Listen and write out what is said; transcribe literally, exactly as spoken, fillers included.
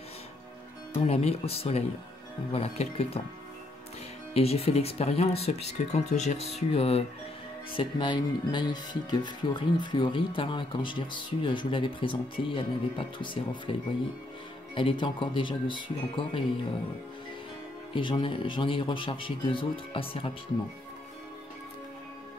On la met au soleil, voilà, quelques temps. Et j'ai fait l'expérience, puisque quand j'ai reçu euh, cette magnifique fluorine, fluorite, hein, quand je l'ai reçue, je vous l'avais présentée, elle n'avait pas tous ses reflets, vous voyez. Elle était encore déjà dessus, encore, et, euh, et j'en ai, j'en ai rechargé deux autres assez rapidement.